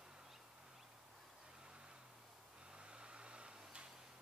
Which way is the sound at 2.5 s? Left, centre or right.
Right.